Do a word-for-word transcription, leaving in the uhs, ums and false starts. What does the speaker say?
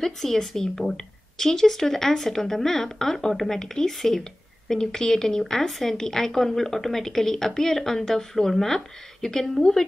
With C S V import, changes to the asset on the map are automatically saved. When you create a new asset, the icon will automatically appear on the floor map. You can move it.